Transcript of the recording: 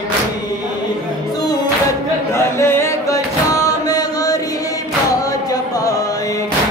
सूरज ढलेगा शाम गरीबा जब आएगी।